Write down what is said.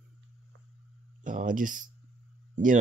I just, you